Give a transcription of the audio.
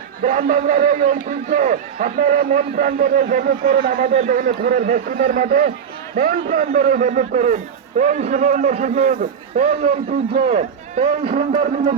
গ্রাম বাংলার এই ঐতিহ্য আপনারা মন প্রাণ ধরে উপভোগ করুন। আমাদের দৌলতপুরের পশ্চিমের মাঠে মন প্রাণ ধরে উপভোগ করুন এই সুবর্ণ সুযোগ, এই ঐতিহ্য, এই সুন্দর।